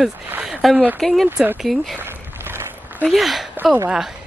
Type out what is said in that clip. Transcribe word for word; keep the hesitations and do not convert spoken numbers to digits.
I'm walking and talking. But yeah, oh wow.